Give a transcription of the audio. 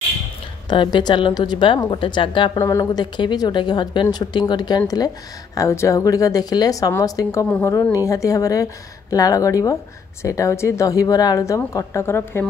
ତ ଏବେ ଚାଲନ୍ତୁ ଯିବା, ମୁଁ ଗୋଟେ ଜାଗା ଆପଣମାନଙ୍କୁ ଦେଖେଇବି, ଯେଉଁଟାକି ହଜବେଣ୍ଡ ସୁଟିଂ କରିକି ଆଣିଥିଲେ, ଆଉ ଯେଉଁଗୁଡ଼ିକ ଦେଖିଲେ ସମସ୍ତଙ୍କ ମୁହଁରୁ ନିହାତି ଭାବରେ ଲାଳ ଗଡ଼ିବ। ସେଇଟା ହେଉଛି ଦହିବରା ଆଳୁଦମ, କଟକର ଫେମସ୍।